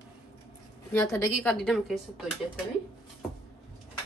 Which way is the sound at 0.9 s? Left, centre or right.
Centre.